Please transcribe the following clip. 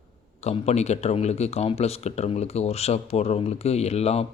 Company கட்டுறவங்களுக்கு, complex கட்டுறவங்களுக்கு, work shop போடுறவங்களுக்கு எல்லா.